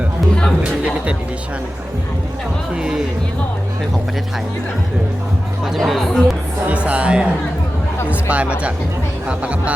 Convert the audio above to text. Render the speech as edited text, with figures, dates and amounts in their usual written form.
เป็น limited edition ครับ ที่ เป็นของประเทศไทยนะครับคือเขาจะมี ดีไซน์ inspire มาจากปลาปากกระเป้า